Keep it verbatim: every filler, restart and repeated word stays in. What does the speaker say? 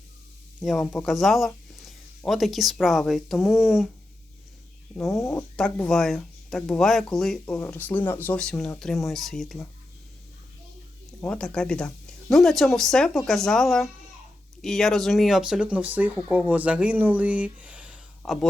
Я вам показала. Отакі справи. Тому, ну, так буває. Так буває, коли рослина зовсім не отримує світла. Отака біда. Ну, на цьому все показала. І я розумію абсолютно всіх, у кого загинули або